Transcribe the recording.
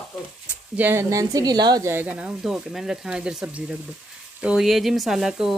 Nancy गीला हो जाएगा ना, धो के मैंने रखा है, इधर सब्जी रख दो। तो ये जी मसाला को।